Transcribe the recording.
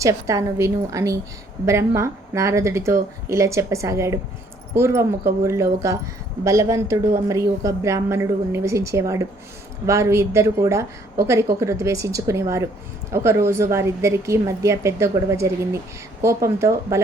చెప్తాను విను అని బ్రహ్మ నారదుడితో ఇలా చెప్పసాగాడు. పూర్వం ఒక ఊరిలో ఒక బలవంతుడు మరియు ఒక బ్రాహ్మణుడు నివసించేవాడు. వారు ఇద్దరు కూడా ఒకరికొకరు ద్వేషించుకునేవారు. ఒకరోజు వారిద్దరికీ మధ్య పెద్ద గొడవ జరిగింది. కోపంతో.